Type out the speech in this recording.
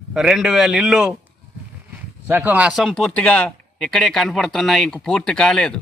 2000 ఇల్లు సగం అసంపూర్తిగా ఇక్కడే కనపడుతున్నాయి, ఇంక పూర్తి కాలేదు.